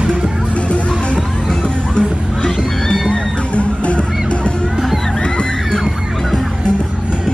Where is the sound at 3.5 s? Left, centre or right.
Left.